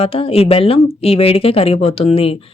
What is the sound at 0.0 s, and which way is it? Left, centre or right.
Speech, centre.